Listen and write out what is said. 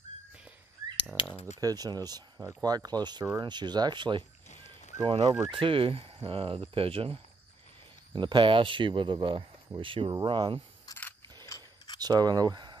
The pigeon is quite close to her, and she's actually going over to the pigeon. In the past, she would have run. So in a